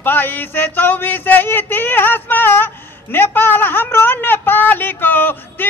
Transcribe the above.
22 24 इतिहासमा नेपाल हाम्रो नेपालीको।